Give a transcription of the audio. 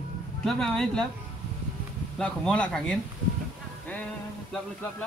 Telep nak main, telep. Lak kemo, lak kangin. Telep, telep, telep.